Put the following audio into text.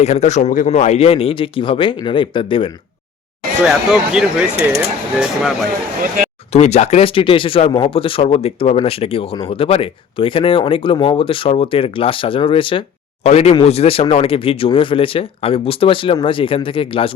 এখানকার সম্পর্কে কোনো আইডিয়াই নেই যে কিভাবে এনারা ইফতার দেবেন। তো এত ভিড় হয়েছে যে সীমার বাইরে। তুমি জাকারিয়া স্ট্রিটে এসেছো আর মহব্বতের শরবত দেখতে পাবে না, সেটা কি কখনো হতে পারে? তো এখানে অনেকগুলো মহব্বতের শরবতের গ্লাস সাজানো রয়েছে। অলরেডি মসজিদের সামনে অনেকে ভিড় জমিয়ে ফেলেছে। আমি বুঝতে পারছিলাম না যে এখান থেকে গ্লাস।